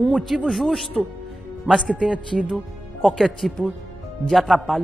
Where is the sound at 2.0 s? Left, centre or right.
Right.